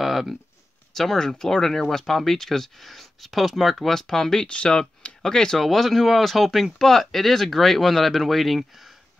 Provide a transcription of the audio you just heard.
Somewhere in Florida near West Palm Beach, because it's postmarked West Palm Beach. So, okay, so it wasn't who I was hoping, but it is a great one that I've been waiting.